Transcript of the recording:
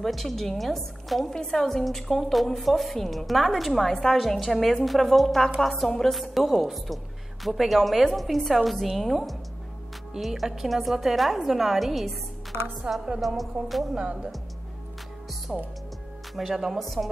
Batidinhas com um pincelzinho de contorno fofinho. Nada demais, tá, gente? É mesmo pra voltar com as sombras do rosto. Vou pegar o mesmo pincelzinho e aqui nas laterais do nariz, passar pra dar uma contornada. Só. Mas já dá uma sombra.